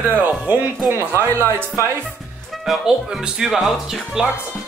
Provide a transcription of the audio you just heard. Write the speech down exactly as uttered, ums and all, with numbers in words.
De Hongqi Highlight vijf uh, op een bestuurbaar autootje geplakt.